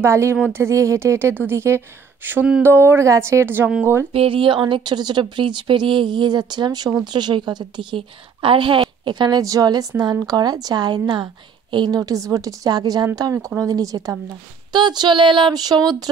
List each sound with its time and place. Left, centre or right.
0.0 s speech: right
4.3 s speech: right
7.1 s a woman's voice: right
9.0 s speech: right
9.4 s a woman's voice: right
10.2 s a sound: right
11.9 s a woman's voice: right
14.7 s a sound: right